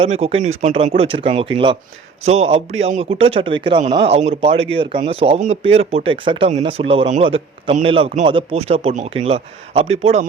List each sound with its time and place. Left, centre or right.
0.0 s speech: right